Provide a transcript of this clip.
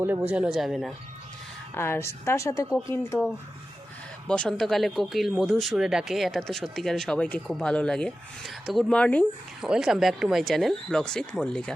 বলে বোঝানো যাবে না। আর তার সাথে কোকিল তো বসন্তকালে কোকিল মধুর সুরে ডাকে, এটা তো সত্যিকারে সবাইকে খুব ভালো লাগে। তো good morning, welcome back to my channel blogs with Mallika.